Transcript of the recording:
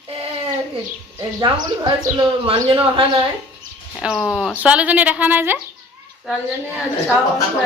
যাম বুলি ভাবিছিলোঁ, মানুহজনো অহা নাই। অঁ, ছোৱালীজনী দেখা নাই যে? ছোৱালীজনী আজি চাহ।